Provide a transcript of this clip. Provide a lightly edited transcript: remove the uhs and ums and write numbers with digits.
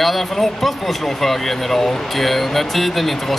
Jag hade i alla fall hoppats på att slå Sjögren idag och när tiden inte var